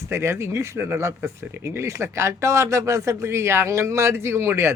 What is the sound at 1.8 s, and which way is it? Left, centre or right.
A man's voice, right.